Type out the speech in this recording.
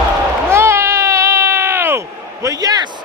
No! But yes,